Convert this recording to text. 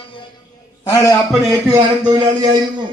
അയാളെ അപ്പൻ ഏറ്റുകാരൻ തൊഴിലാളിയായിരുന്നു.